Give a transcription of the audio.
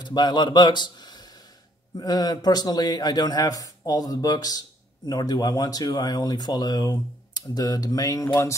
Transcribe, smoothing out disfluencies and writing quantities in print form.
To buy a lot of books. Personally, I don't have all of the books, nor do I want to. I only follow the main ones.